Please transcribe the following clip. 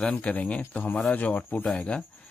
Run करेंगे तो हमारा जो आउटपुट आएगा।